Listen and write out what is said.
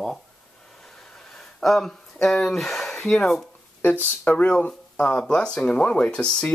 And, you know, it's a real blessing in one way to see